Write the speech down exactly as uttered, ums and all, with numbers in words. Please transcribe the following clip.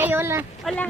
Hey, hola. Hola.